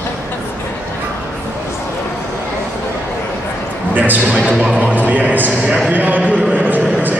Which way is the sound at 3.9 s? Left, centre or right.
Right.